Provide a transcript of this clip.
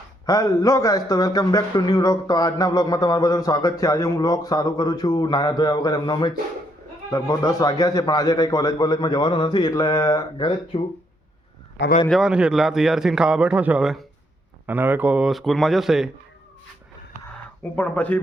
Hello guys, તો welcome back to new vlog. તો આજના વ્લોગમાં તમારું બધાનું સ્વાગત છે. આજે હું વ્લોગ ચાલુ કરું છું નાયા ધોયા વગર એમનો જ. લગભગ 10 વાગ્યા છે, પણ આજે કંઈ કોલેજ બોલેજમાં જવાનું નથી એટલે ઘરે જ છું. આ ભાઈને જવાનું છે એટલે આ તૈયાર થઈને ખાવા બેઠો છું હવે, અને હવે સ્કૂલમાં જશે. હું પણ પછી.